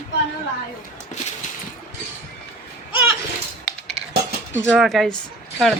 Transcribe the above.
જો ગાઈસ.